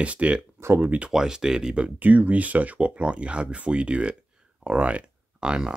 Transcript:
Mist it probably twice daily, but do research what plant you have before you do it. All right, I'm out.